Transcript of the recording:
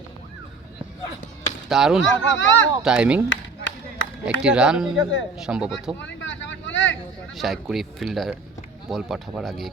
দারুণ টাইমিং, একটি রান সম্ভবত। শাইখকুড়ি ফিল্ডার বল পাঠাবার আগে।